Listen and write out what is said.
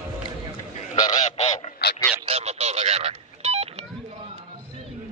De res, Pol. Aquí estem a peu de guerra.